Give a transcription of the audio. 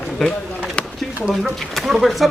Key ಕೊಡು ಅಂದ್ರೆ ಕೊಡ್ಬೇಕು ಸರ್.